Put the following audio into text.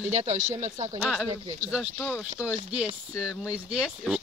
Ne, tau šiemet sako, nieks nekviečia. За что здесь мы здесь.